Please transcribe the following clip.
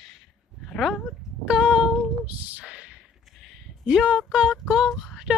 Rakkaus, joka kohda.